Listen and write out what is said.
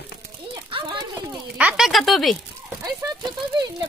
आते का तू भी। ऐसा तो भी।